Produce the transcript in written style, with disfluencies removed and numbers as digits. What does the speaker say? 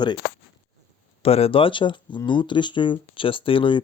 Гри. Передача внутрішньою частиною.